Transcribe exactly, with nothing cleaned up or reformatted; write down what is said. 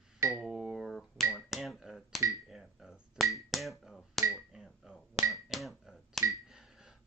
Four, one and a two and a three and a four and a one and a two.